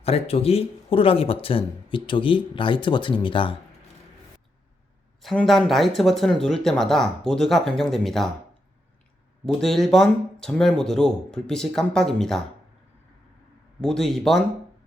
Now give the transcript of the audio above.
아래쪽이 호루라기 버튼, 위쪽이 라이트 버튼입니다. 상단 라이트 버튼을 누를 때마다 모드가 변경됩니다. 모드 1번 점멸 모드로 불빛이 깜빡입니다. 모드 2번.